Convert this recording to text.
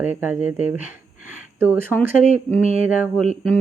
কাজে দেবে। তো সংসারে মেয়েরা।